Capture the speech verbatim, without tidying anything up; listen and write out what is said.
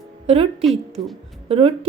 ರೊಟ್ಟಿ ಇತ್ತು. ರೊಟ್ಟಿ.